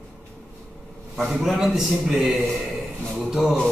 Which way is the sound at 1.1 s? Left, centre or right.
Centre.